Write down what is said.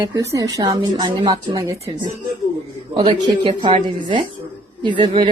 Yapıyorsun ya, şu an benim annem aklıma getirdi. O da kek yapardı bize. Biz de böyle.